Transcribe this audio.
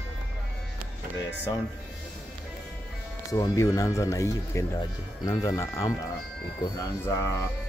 For the sound. So ambie unaanza na hii ukiendaje? Unaanza na amp iko. Naanza.